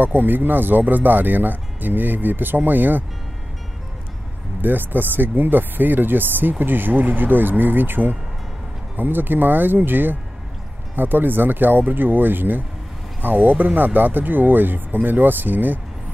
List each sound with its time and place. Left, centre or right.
0.0 s speech: right
4.6 s speech: right